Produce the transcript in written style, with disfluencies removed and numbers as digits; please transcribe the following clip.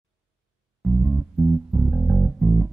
(no speech)